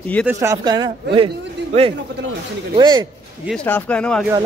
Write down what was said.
ये तो स्टाफ का है ना। ओए ओए ओए, ये स्टाफ का है ना आगे वाला।